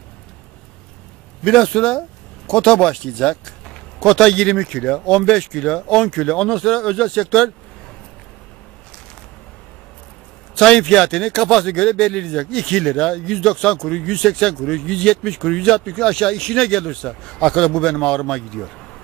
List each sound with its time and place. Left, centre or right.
1.4 s speech: centre
10.5 s speech: centre